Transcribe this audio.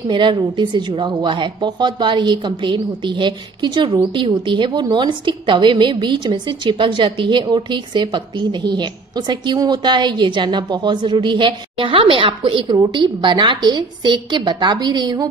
मेरा रोटी से जुड़ा हुआ है। बहुत बार ये कंप्लेन होती है कि जो रोटी होती है वो नॉन स्टिक तवे में बीच में से चिपक जाती है और ठीक से पकती नहीं है। ऐसा क्यों होता है ये जानना बहुत जरूरी है। यहाँ मैं आपको एक रोटी बना के सेक के बता भी रही हूँ।